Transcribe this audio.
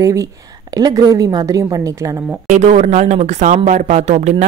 Gravy இல்லை gravy மாதிரியும் பண்ணிக்கலாம். நம்ம ஏதோ ஒரு நாள் நமக்கு சாம்பார் பார்த்தோம் அப்படின்னா.